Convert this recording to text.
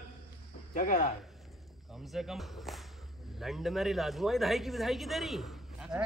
क्या कह रहा है? कम से कम लंड में रिला दूंगा विधाई की विधाई की तेरी।